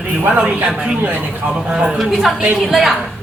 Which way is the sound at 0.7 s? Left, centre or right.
Right.